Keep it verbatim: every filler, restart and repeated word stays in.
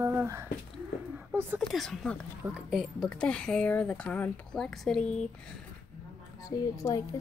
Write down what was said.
Uh, let's look at this one. Look, look, it, look at the hair, the complexity. See, it's like.